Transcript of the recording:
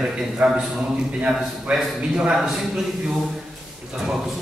Che entrambi sono molto impegnati su questo, migliorando sempre di più il trasporto su.